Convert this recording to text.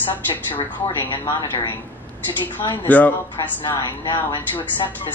Subject to recording and monitoring. To decline this call, press 9 now, and to accept this.